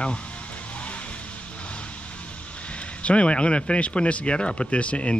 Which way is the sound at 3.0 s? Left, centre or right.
Left.